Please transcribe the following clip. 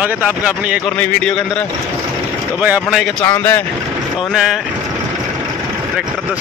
स्वागत है आपका अपनी एक और नई वीडियो के अंदर। तो भाई अपना एक चांद है, उन्हें ट्रैक्टर।